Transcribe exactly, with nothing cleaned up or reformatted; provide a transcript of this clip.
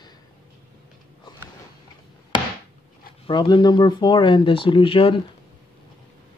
Problem number four and the solution.